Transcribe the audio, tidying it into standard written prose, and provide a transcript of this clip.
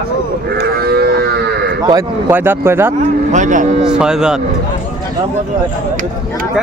কয় দাঁত? কয় দাঁত? 6 দাঁত।